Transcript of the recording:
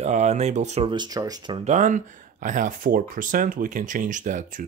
Enable service charge turned on. I have 4%. We can change that to